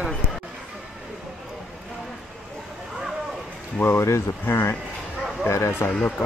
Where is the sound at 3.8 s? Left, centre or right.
Left.